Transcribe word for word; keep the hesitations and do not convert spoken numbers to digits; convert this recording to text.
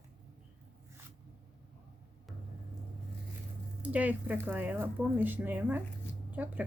Я їх приклеїла поміж ними. Я